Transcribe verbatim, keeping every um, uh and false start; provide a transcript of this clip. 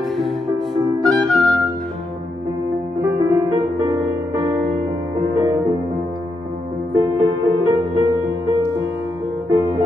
(no speech)